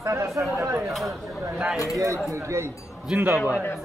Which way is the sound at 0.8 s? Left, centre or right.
Centre.